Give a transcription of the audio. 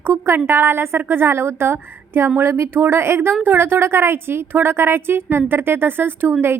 खूप कंटाळा आल्यासारखं झालं होतं, त्यामुळे मी थोडं एकदम थोडं थोडं करायची, थोडं करायची, नंतर ते तसंच ठेवून द्यायची.